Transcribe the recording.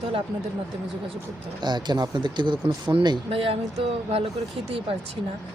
হলে আপনাদের মাধ্যমে যোগাযোগ করতে হবে। কেন, আপনার ব্যক্তিগত কোনো ফোন নেই? ভাই, আমি তো ভালো করে খেতেই পারছি না।